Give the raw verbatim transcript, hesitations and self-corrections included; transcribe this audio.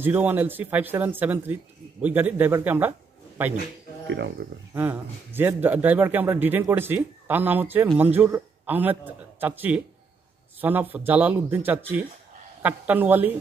Zero one L C five seven seven three ওই গাড়ির ড্রাইভারকে আমরা পাইনি। কি নাম ড্রাইভার? হ্যাঁ, যে ড্রাইভারকে আমরা ডিটেন করেছি তার নাম হচ্ছে মঞ্জুর আহমেদ চাচি, সন অফ জালাল উদ্দিন চাচি, কাট্টানুয়ালি।